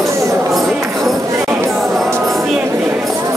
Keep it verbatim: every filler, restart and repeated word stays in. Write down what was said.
Cero, tres, siete.